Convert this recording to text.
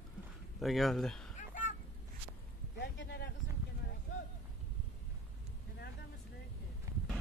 Da geldi. Gel kenara kızım, kenara. Kenarda mısın Öykü?